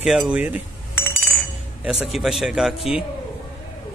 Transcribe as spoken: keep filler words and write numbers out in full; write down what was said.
Quero ele. Essa aqui vai chegar aqui.